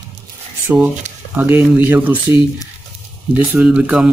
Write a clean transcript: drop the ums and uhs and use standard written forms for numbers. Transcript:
So again we have to see this will become.